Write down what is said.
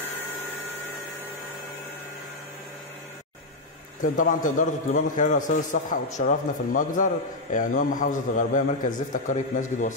طبعا تقدروا تطلبوها من خلال رسائل الصفحة أو تشرفنا في المجزر، عنوان محافظة الغربية، مركز زفتة، قرية مسجد.